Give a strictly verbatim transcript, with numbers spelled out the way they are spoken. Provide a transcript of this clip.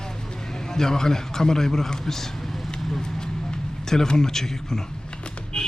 Ya bak hele, kamerayı bırakak biz. Telefonla çekek bunu.